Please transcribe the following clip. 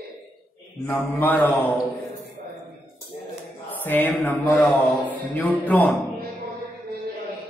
Number of same number of neutron.